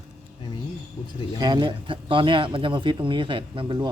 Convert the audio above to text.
ไม่มีบุญสิริยัง แทนเนี่ยตอนเนี้ยมันจะมาฟิตตรงนี้เสร็จมันไปรวบ